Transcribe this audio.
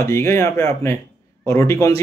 दी गई यहाँ पे आपने। और रोटी कौन सी?